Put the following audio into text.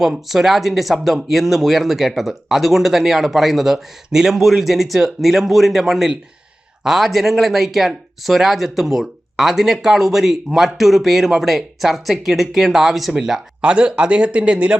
സ്വരാജിന്റെ ശബ്ദം എന്നും ഉയർന്നു കേട്ടത്. അതുകൊണ്ട് തന്നെയാണ് പറയുന്നത്, നിലമ്പൂരിൽ ജനിച്ച് നിലമ്പൂരിന്റെ മണ്ണിൽ ആ ജനങ്ങളെ നയിക്കാൻ സ്വരാജ് എത്തുമ്പോൾ അതിനേക്കാൾ ഉപരി മറ്റൊരു പേരും അവിടെ ചർച്ചയ്ക്കെടുക്കേണ്ട ആവശ്യമില്ല. അത് അദ്ദേഹത്തിന്റെ.